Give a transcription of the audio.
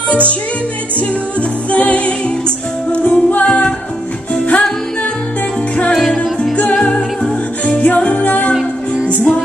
Treat me to the things of the world. I'm not that kind of girl. Your love is what.